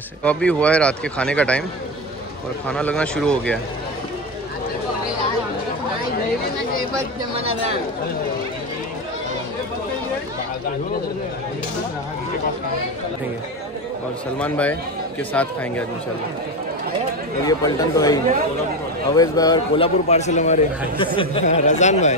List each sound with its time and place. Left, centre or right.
0.2 s speech: centre
2.7 s speech: centre
14.4 s speech: centre
17.4 s a man's voice: centre